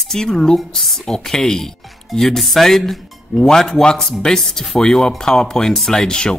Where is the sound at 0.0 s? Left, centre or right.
Centre.